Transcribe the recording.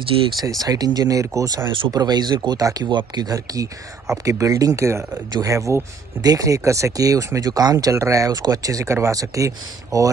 एक site engineer को, supervisor को, ताकि वो आपके घर की, आपके बिल्डिंग के जो है वो देख रेख कर सके, उसमें जो काम चल रहा है उसको अच्छे से करवा सके। और।